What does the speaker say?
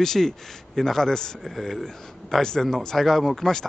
しい中です。大自然の災害も起きました。